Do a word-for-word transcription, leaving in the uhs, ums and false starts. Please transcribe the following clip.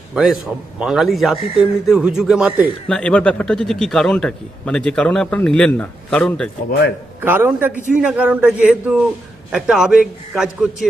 মানে সব বাঙালি জাতি তো এমনিতে হুজুগে মাতে। না, এবার ব্যাপারটা হচ্ছে যে কি কারণটা কি, মানে যে কারণে আপনারা নিলেন না, কারণটা কি? কারণটা কিছুই না, কারণটা যেহেতু একটা আবেগ কাজ করছে।